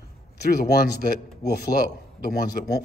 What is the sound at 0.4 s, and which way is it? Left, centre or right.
Speech, left.